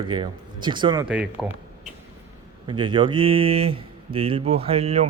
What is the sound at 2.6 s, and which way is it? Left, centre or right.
Speech, centre.